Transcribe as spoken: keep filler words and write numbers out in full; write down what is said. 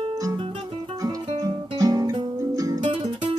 (no speech)